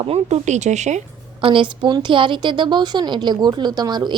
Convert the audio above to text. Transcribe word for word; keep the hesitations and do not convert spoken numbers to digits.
આપણું તૂટી જશે. અને સ્પૂનથી આ રીતે દબાવશો ને એટલે ગોટલું તમારું.